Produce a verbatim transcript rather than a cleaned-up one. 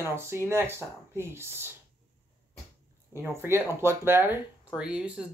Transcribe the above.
And I'll see you next time. Peace. You don't forget, unplug the battery for use.